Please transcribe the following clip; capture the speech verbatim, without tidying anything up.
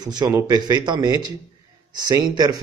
Funcionou perfeitamente, sem interferência.